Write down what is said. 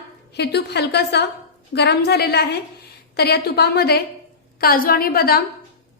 हे तूप हलकंसं गरम झालेलं आहे, तर या तुपामध्ये काजू आणि बदाम.